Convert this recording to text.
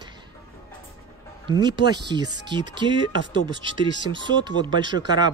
Неплохие скидки. Автобус 4700, вот большой корабль.